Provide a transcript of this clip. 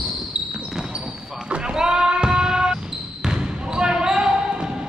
Oh, fuck.